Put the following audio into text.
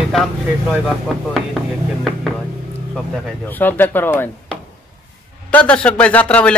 কাম শেষ হয় বা কত ইয়ে দিয়ে কেমনে কি হয় সব দেখাই দাও, সব দেখতে পারবেন। তো দর্শক ভাই, যাত্রা বলে।